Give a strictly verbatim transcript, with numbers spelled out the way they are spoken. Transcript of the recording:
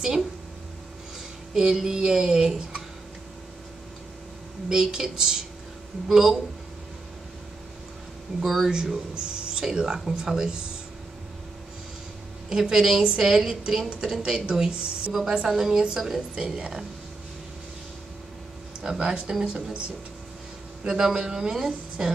Ele é Baked Glow Gorgeous, sei lá como fala isso. Referência L trinta trinta e dois. Vou passar na minha sobrancelha. Abaixo da minha sobrancelha. Pra dar uma iluminação.